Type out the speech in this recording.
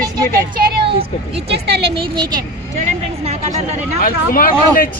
తెచ్చారు, ఇచ్చేస్తారులే మీది మీకే. చూడండి ఫ్రెండ్స్, నా కలర్లో.